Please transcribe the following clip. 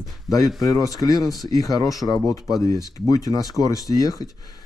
Дают прирост клиренса и хорошую работу подвески. Будете на скорости ехать.